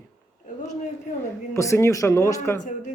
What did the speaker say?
Ложний опіонок, він Посинівша ножка. Це один.